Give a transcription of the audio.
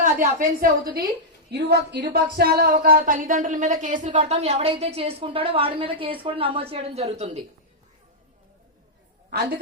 అది అఫెన్సే అవుతుంది. ఇరుపక్షాల ఒక తల్లిదండ్రుల మీద కేసులు కడతాం. ఎవడైతే చేసుకుంటాడో వాడి మీద కేసు కూడా నమోదు చేయడం జరుగుతుంది. అందుకని.